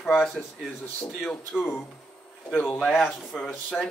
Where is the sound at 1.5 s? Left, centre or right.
Centre.